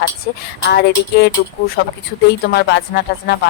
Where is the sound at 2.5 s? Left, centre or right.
Left.